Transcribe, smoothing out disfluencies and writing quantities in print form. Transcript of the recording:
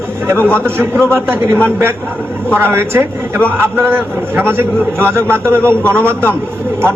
এবং গত শুক্রবার তাকে রিমান্ড ব্যাক করা হয়েছে। এবং আপনারা সামাজিক যোগাযোগ মাধ্যম এবং গণমাধ্যম।